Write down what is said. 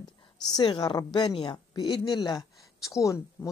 الصيغة الربانية بإذن الله تكون.